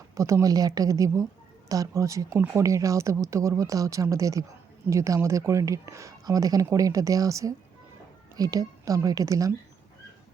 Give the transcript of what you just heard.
প্রথমে লেয়ারটাকে দিব, তারপর হচ্ছে কোন কোঅর্ডিনেট আওতাভুক্ত করব তা হচ্ছে আমরা দিয়ে দিব। যেহেতু আমাদের কোঅর্ডিনেট, আমাদের এখানে কোঅর্ডিনেটটা দেওয়া আছে এটা, তো আমরা এটা দিলাম।